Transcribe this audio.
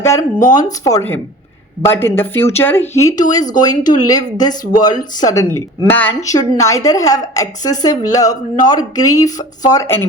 Mourns for him. But in the future, he too is going to leave this world suddenly. Man should neither have excessive love nor grief for anyone.